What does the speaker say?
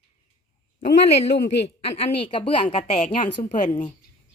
ลงมาเล่นลุ่มพี่ อันนี้กระเบื้องกระแตกย้อนซุมเพิ่นนี่